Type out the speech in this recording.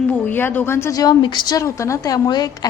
लिंबू या दोघांचं जेव्हा मिक्सचर होतं ना, त्यामुळे एक.